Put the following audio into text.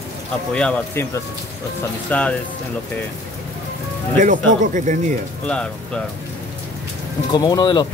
Apoyaba siempre a sus amistades en lo que De lo poco que tenía. Claro, claro. Como uno de los